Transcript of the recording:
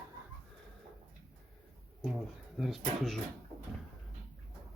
От, зараз покажу.